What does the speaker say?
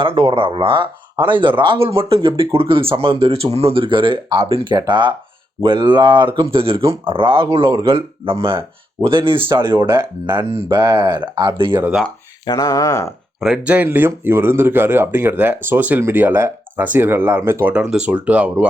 மிரண்டு ஓடுறாங்களாம். ஆனால் இந்த ராகுல் மட்டும் எப்படி கொடுக்கறதுக்கு சம்மதம் தெரிவித்து முன் வந்திருக்காரு அப்படின்னு கேட்டால் உங்கள் எல்லாருக்கும் தெரிஞ்சிருக்கும், ராகுல் அவர்கள் நம்ம உதயநிதி ஸ்டாலினோட நண்பர் அப்படிங்கிறதா. ஏன்னா ரெட் ஜெயின்லேயும் இவர் இருந்திருக்காரு அப்படிங்கிறத சோசியல் மீடியாவில் ரசிகர்கள் எல்லாருமே தொடர்ந்து சொல்லிட்டு தான் வருவாங்க.